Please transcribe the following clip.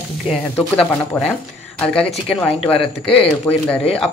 தொக்கு தான் பண்ண போகிறேன். அதுக்காக சிக்கன் வாங்கிட்டு வர்றதுக்கு போயிருந்தார்.